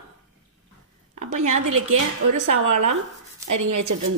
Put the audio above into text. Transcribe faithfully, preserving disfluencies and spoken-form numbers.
അപ്പം ഞാൻ ഇതിലേക്ക് ഒരു സവാള അരിഞ്ഞു വെച്ചിട്ടുണ്ട്.